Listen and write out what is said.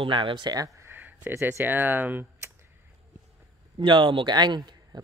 Hôm nào em sẽ nhờ một cái anh.